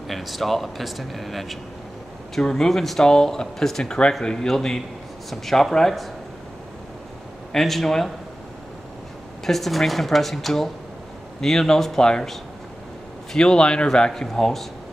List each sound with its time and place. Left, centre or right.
0.1 s speech: centre
7.5 s speech: centre
9.5 s speech: centre